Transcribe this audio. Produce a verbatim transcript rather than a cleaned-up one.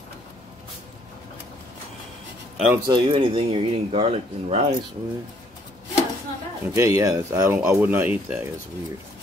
I don't tell you anything. You're eating garlic and rice. Yeah, it's not bad. Okay, yeah, that's, I don't. I would not eat that. That's weird.